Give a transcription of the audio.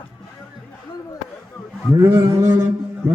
മുഴുവൻ ആളുകളും.